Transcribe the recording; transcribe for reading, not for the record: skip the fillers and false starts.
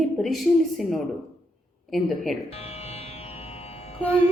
ಪರಿಶೀಲಿಸಿ ನೋಡು ಎಂದು ಹೇಳು.